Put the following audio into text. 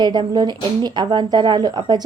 చేయడంలో ఎన్ని అవాంతరాలు.